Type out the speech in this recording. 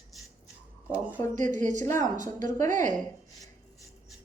Comfort দিয়ে ধুয়েছিলাম সুন্দর করে।